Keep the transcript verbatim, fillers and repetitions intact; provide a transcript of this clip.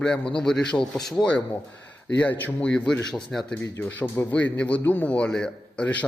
Ну, вирішував по-своєму. Я чому і вирішив зняти відео, щоб ви не видумували, рішати.